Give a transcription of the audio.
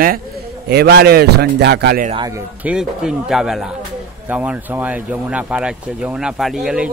এবারে সন্ধ্যাকালের আগে ঠিক 3টা বেলা তেমন সময় যমুনা পাড়াচ্ছে। যমুনা পাড়ি গেলেই।